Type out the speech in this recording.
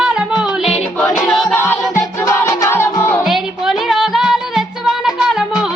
కాలము, లేనిపోని రోగాలు తెచ్చు వానకాలము. లేనిపోని రోగాలు తెచ్చు వానకాలము.